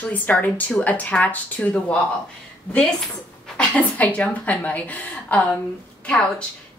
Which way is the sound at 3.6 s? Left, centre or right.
Centre.